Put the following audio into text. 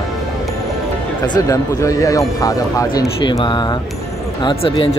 可是人不就要用爬的爬进去吗？然后这边就。